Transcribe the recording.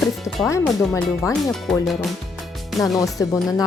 Приступаємо до малювання кольору. Наносимо на